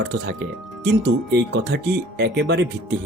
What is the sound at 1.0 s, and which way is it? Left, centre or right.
Speech, right.